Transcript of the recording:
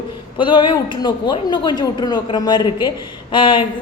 பொதுவாகவே உற்று நோக்குவோம், இன்னும் கொஞ்சம் உற்று நோக்குற மாதிரி இருக்குது.